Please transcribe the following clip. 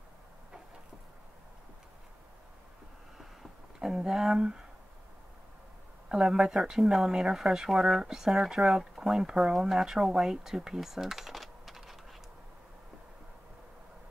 And then 11 by 13 millimeter freshwater center drilled coin pearl, natural white, 2 pieces.